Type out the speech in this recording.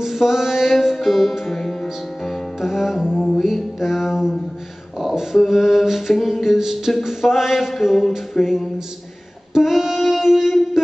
Five gold rings, bowing down. Off of her fingers took five gold rings, bowing.